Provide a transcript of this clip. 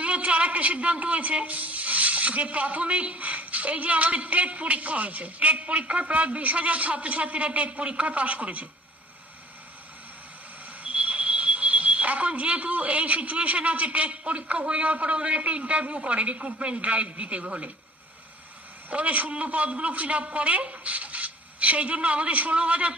হচ্ছে আর একটা সিদ্ধান্ত হয়েছে যে প্রাথমিক এই যে আমাদের টেট পরীক্ষা হয়েছে, টেট পরীক্ষায় প্রায় 20,000 ছাত্রছাত্রীরা টেট পরীক্ষায় পাশ করেছে। এখন যেহেতু এই সিচুয়েশন আছে, টেট পরীক্ষা হয়ে যাওয়ার পরে ওদের একটা ইন্টারভিউ করে, রিক্রুটমেন্ট ড্রাইভ দিতে হলে ওদের শূন্য পদগুলো ফিল আপ করে, সেই জন্য আমাদের 16,000।